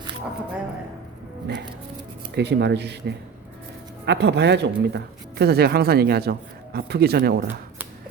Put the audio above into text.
아파 봐야 와요. 네. 대신 말해주시네. 아파 봐야지 옵니다. 그래서 제가 항상 얘기하죠. 아프기 전에 오라.